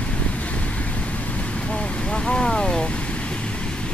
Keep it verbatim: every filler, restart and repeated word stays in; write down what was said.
Oh, wow.